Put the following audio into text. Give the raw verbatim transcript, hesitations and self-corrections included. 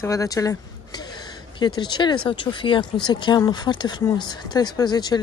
Se văd acele pietricele sau ce-o fi, cum se cheamă, foarte frumos. treisprezece.